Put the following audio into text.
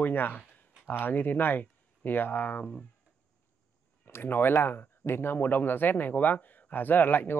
Ngôi nhà như thế này thì nói là đến mùa đông giá rét này cô bác rất là lạnh.